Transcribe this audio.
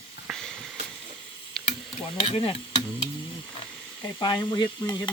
ขั่วนกเลยเนี่ย ไก่ป่ายังบ่เฮ็ด มื้อนี้เฮ็ด